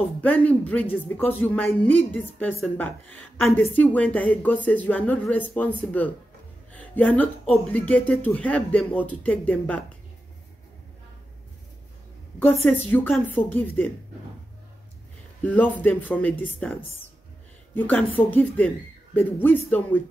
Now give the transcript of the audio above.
Of burning bridges because you might need this person back. And they still went ahead. God says you are not responsible. You are not obligated to help them or to take them back. God says you can forgive them. Love them from a distance. You can forgive them, but wisdom will